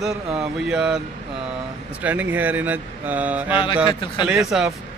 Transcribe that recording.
We are standing here at the place of.